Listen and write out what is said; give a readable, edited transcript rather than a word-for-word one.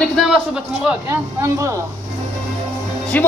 נקנה משהו בתמורה, כן? אין ברירה.